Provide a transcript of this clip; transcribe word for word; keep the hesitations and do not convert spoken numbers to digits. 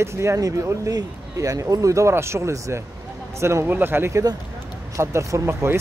لي يعني بيقول لي يعني قول له يدور على الشغل إزاي، زي ما بقول لك عليه كده، حضر فورمه كويسة.